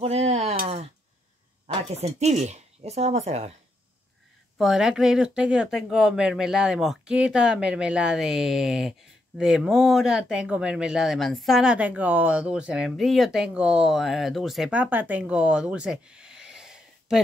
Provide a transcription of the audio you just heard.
Poner a que se entibie. Eso vamos a hacer ahora. Podrá creer usted que yo tengo mermelada de mosqueta, mermelada de mora, tengo mermelada de manzana, tengo dulce membrillo, tengo dulce papa, tengo dulce.